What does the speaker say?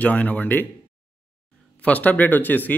Join అవ్వండి. First update వచ్చేసి